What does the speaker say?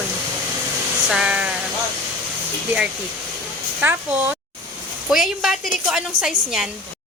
Sa DRT. Tapos, kuya, yung battery ko, anong size niyan?